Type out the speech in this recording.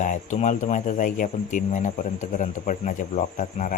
आहे. तुम्हाला तर माहीतच आहे की आपण 3 महिन्यापर्यंत ग्रंथपठणाचे ब्लॉग टाकणार आहे.